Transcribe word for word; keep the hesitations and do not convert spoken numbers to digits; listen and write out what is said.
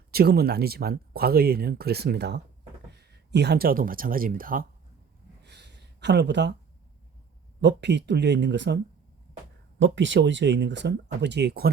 지금은 아니지만 과거에는 그랬습니다. 이 한자도 마찬가지입니다. 하늘보다 높이 뚫려 있는 것은, 높이 세워져 있는 것은 아버지의 권한.